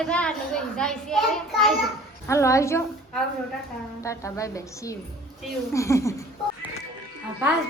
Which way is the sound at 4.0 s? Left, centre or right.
Centre.